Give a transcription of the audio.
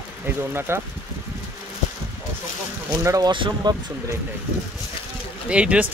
এই যে ওড়নাটা, ওড়নাটা অসম্ভব সুন্দর। এটাই এই ড্রেস।